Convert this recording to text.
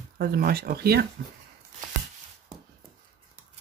Also mache ich auch hier.